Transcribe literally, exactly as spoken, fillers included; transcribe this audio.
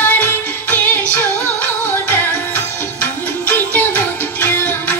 యశోద ముంగిట ముత్యము.